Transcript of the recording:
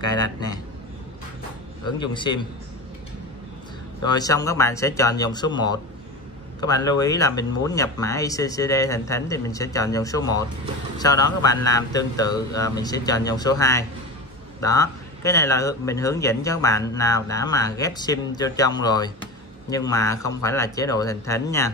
Cài đặt nè, ứng dụng sim. Rồi xong các bạn sẽ chọn dòng số 1. Các bạn lưu ý là mình muốn nhập mã ICCID thành thánh thì mình sẽ chọn dòng số 1. Sau đó các bạn làm tương tự, mình sẽ chọn dòng số 2. Đó, cái này là mình hướng dẫn cho các bạn nào đã mà ghép sim vô trong rồi nhưng mà không phải là chế độ thành thánh nha.